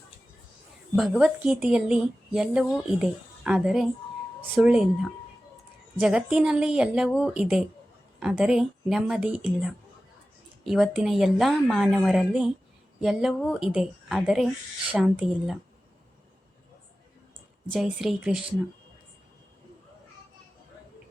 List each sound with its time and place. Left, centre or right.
0.9 s a woman's voice: centre
6.0 s a woman's voice: centre
17.7 s a woman's voice: centre